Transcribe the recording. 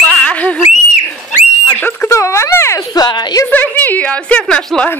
А тут кто? Ванесса и София. Всех нашла.